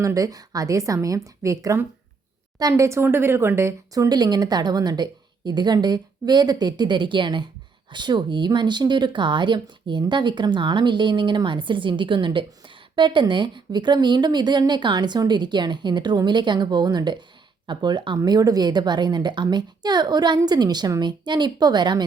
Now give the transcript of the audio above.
അതേസമയം വിക്രം തന്റെ ചൂണ്ടുവിരൽ കൊണ്ട് ചുണ്ടിലിങ്ങനെ തടവുന്നുണ്ട്. ഇത് കണ്ട് വേദ തെറ്റിദ്ധരിക്കുകയാണ്. അശോ, ഈ മനുഷ്യന്റെ ഒരു കാര്യം, എന്താ വിക്രം നാണമില്ലേ എന്നിങ്ങനെ മനസ്സിൽ ചിന്തിക്കുന്നുണ്ട്. പെട്ടെന്ന് വിക്രം വീണ്ടും ഇത് തന്നെ കാണിച്ചുകൊണ്ടിരിക്കുകയാണ്. എന്നിട്ട് റൂമിലേക്ക് അങ്ങ് പോകുന്നുണ്ട്. അപ്പോൾ അമ്മയോട് വേദ പറയുന്നുണ്ട്, അമ്മേ ഞാൻ ഒരു 5 നിമിഷം അമ്മേ, ഞാൻ ഇപ്പോൾ വരാം.